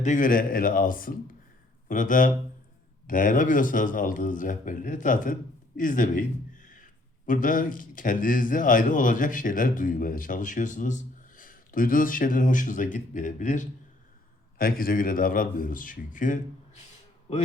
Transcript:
Göre ele alsın. Burada dayanamıyorsanız aldığınız rehberleri zaten izlemeyin. Burada kendinize ayrı olacak şeyler duymaya çalışıyorsunuz. Duyduğunuz şeyler hoşunuza gitmeyebilir. Herkese göre davranmıyoruz çünkü. O